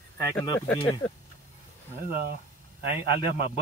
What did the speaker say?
Acting up again. That's all. I left my.